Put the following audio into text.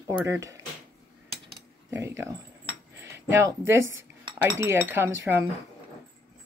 Ordered. There you go. Now this idea comes from